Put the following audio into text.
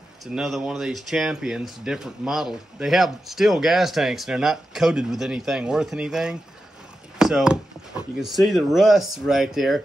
It's another one of these Champions, different model. They have steel gas tanks. They're not coated with anything worth anything. So you can see the rust right there.